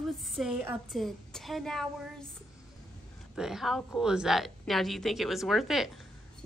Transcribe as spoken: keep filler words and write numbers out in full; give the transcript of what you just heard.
I would say up to ten hours. But how cool is that? Now, do you think it was worth it?